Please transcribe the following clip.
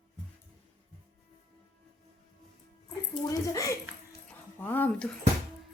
আরে পড়ে যা বাবা, আমি তো।